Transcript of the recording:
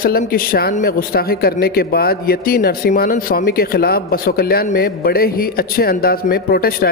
की शान में गुस्ताखी करने के बाद यति नरसिंहानंद स्वामी के खिलाफ बसव कल्याण में बड़े ही अच्छे अंदाज में प्रोटेस्ट।